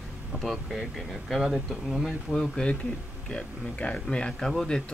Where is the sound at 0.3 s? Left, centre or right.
Centre.